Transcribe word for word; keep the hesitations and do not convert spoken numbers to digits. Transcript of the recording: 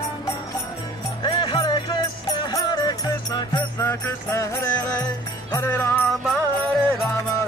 Hey, Hare Krishna, Hare Krishna, Krishna Krishna, Hare Hare, Hare Rama, Hare Rama.